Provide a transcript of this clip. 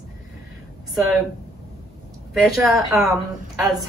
So Veertje, as